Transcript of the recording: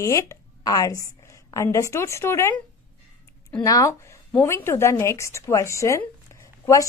8 hours. Understood, student? Now moving to the next question. Question